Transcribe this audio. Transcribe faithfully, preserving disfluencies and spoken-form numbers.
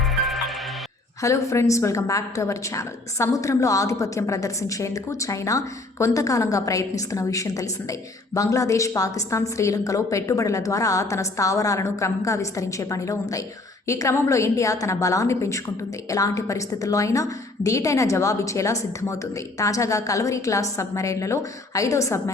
Hello friends, welcome back to our channel. సముద్రంలో ఆధిపత్యం ప్రదర్శించేందుకు China కొంతకాలంగా ప్రయత్నిస్తున్న విషయం తెలిసిందే. బంగ్లాదేశ్, పాకిస్తాన్, శ్రీలంకలో పెట్టుబడుల ద్వారా తన స్థావరాలను క్రమంగా విస్తరించే పనిలో ఉంది. ఈ క్రమంలో ఇండియా తన బలాన్ని పెంచుకుంటుంది. ఎలాంటి పరిస్థితుల్లో అయినా ధీటైన జవాబిచ్చేలా సిద్ధమవుతుంది. తాజాగా కల్వరి క్లాస్ సబ్మెరైన్లలో ఐదో సబ్మెరైన్.